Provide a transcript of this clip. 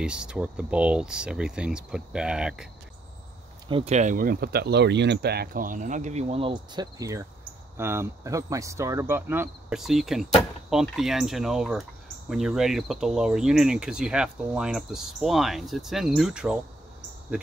Torque the bolts, everything's put back. Okay, we're gonna put that lower unit back on, and I'll give you one little tip here. I hooked my starter button up so you can bump the engine over when you're ready to put the lower unit in, because you have to line up the splines. It's in neutral. The